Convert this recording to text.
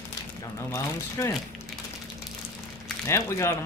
Don't know my own strength. Now we got them.